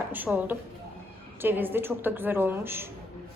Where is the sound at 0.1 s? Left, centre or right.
Centre.